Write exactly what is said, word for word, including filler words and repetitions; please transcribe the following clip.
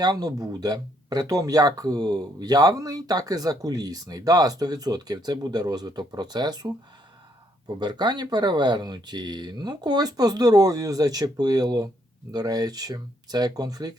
Явно буде. Притом як е, явний, так і закулісний. Да, сто відсотків це буде розвиток процесу. По беркані перевернуті. Ну, когось по здоров'ю зачепило, до речі. Це конфлікт.